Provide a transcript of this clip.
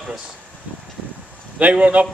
They run up.